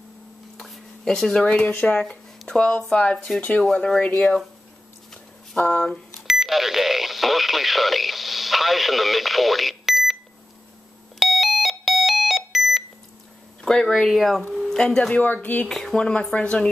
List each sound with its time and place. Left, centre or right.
0.6 s speech: centre
3.3 s speech: left
5.6 s speech: left
6.1 s speech: centre
11.1 s a sound: centre
13.6 s speech: centre
14.0 s speech: centre
14.5 s a sound: centre
14.8 s speech: centre
15.2 s speech: left
15.6 s speech: centre
16.0 s speech: centre